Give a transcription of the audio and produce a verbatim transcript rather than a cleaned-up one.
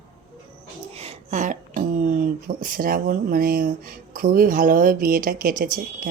আর শ্রাবণ মানে খুবই ভালোভাবে বিয়েটা কেটেছে।